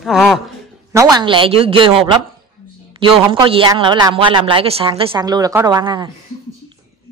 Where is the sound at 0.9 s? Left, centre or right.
Centre.